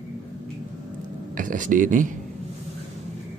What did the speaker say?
SSD ini.